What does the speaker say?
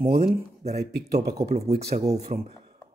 Modem that I picked up a couple of weeks ago from